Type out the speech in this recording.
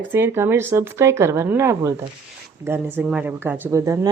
Share, comment, subscribe કરવાનું ના ભૂલતા. ગાર્નિશિંગ માટે કાજુ બદામ.